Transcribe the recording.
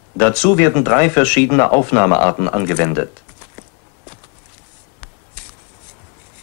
Dazu werden drei verschiedene Aufnahmearten angewendet.